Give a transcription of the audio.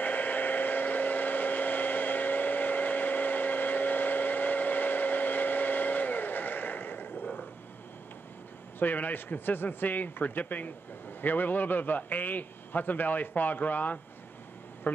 So you have a nice consistency for dipping. Here we have a little bit of a Hudson Valley foie gras from